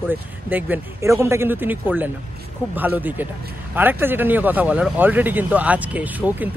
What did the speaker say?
করে দেখবেন, এরকমটা কিন্তু তিনি করলেন না। খুব ভালো দিক এটা। আরেকটা যেটা নিয়ে কথা বলার, অলরেডি কিন্তু আজকে শো কিন্তু